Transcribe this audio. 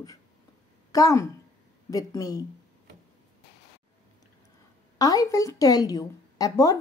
Come with me. I will tell you about